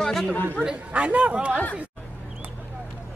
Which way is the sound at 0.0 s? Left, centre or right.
Centre.